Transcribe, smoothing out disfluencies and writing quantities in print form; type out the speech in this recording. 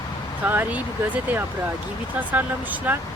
Tarihi bir gazete yaprağı gibi tasarlamışlar.